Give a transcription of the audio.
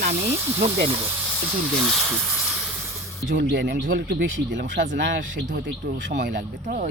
আমি ঝোল দিয়ে নিব, ঝোল দিয়ে নিচ্ছি, ঝোল দিয়ে নিলাম। ঝোল একটু বেশি দিলাম, সজনা সেদ্ধ হতে একটু সময় লাগবে তো।